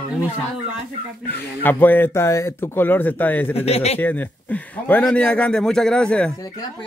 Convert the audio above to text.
Ah, pues tu color se está deshaciendo. Bueno, niña grande, muchas gracias.